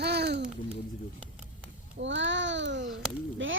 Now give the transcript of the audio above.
Wow.